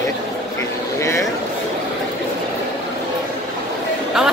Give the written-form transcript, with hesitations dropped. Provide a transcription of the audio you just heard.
Awas.